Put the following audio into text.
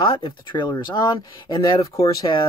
Hot if the trailer is on, and that of course has